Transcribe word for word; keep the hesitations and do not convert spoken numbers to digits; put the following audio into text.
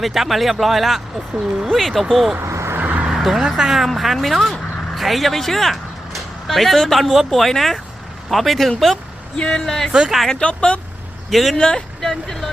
ไปจับมาเรียบร้อยแล้ว โอ้โหตัวผู้ ตัวละสามพันไม่น้อง ใครจะไปเชื่อ ไปซื้อตอนวัวป่วยนะ พอไปถึงปุ๊บ ยืนเลย ซื้อขายกันจบปุ๊บ ยืนเลย เดินขึ้นรถ